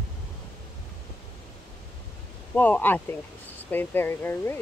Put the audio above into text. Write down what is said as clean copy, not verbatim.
Well, I think it's just been very, very rude.